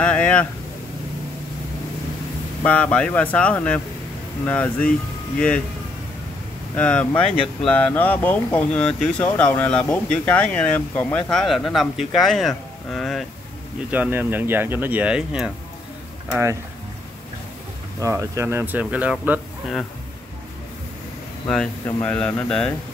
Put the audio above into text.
AE 3736 anh em, NGG. Máy Nhật là nó 4 con chữ số đầu này là 4 chữ cái nha anh em, còn máy Thái là nó 5 chữ cái nha. Đấy, cho anh em nhận dạng cho nó dễ nha. Đây. Rồi cho anh em xem cái lót đích nha. Đây, trong này là nó để.